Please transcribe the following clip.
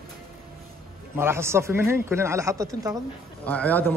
ما راح تصفي منهن كلهن على حطتهن تاخذ؟ عيادة.